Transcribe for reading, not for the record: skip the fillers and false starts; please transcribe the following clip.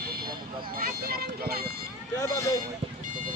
বন্ধু বান্ধব।